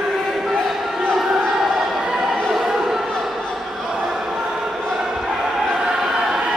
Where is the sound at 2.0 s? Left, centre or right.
Centre.